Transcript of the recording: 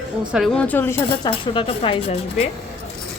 ও sorry, 39,400 টাকা price আসবে।